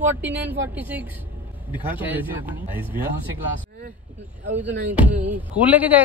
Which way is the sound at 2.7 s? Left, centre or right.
Centre.